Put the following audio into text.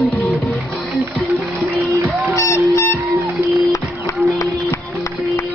1, 2, 3, 1, 3.